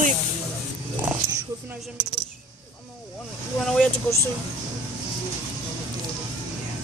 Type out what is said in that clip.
Sleep. Nice amigos. I'm gonna run away to go sleep.